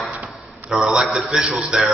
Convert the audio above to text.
There are elected officials there.